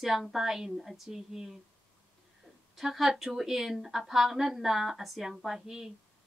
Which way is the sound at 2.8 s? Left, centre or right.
Centre.